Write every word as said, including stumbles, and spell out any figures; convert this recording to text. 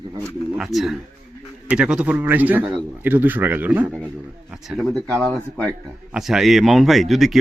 আচ্ছা, এটা কত পড়বে প্রাইসটা? দুশো টাকা জোড়া। এটা দুশো টাকা জোড়া না? দুশো টাকা জোড়া। আচ্ছা। এটার মধ্যে কালার আছে কয়েকটা। আচ্ছা, এ মামুন ভাই, যদি কেউ